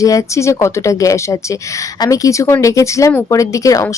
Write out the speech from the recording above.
যাচ্ছি যে কতটা গ্যাস আছে। আমি কিছুক্ষণ রেখেছিলাম, উপরের দিকের অংশ।